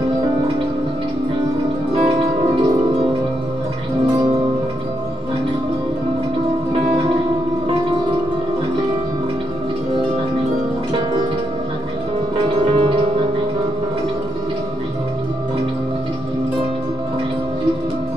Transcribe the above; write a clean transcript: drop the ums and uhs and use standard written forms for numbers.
(no speech)